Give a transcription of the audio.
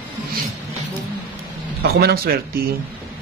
Ako man ang swerte.